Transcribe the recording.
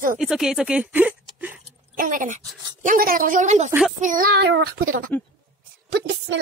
It's okay, it's okay. Bismillah.